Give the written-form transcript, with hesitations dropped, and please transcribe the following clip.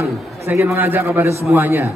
Saya ingin mengajak kepada semuanya.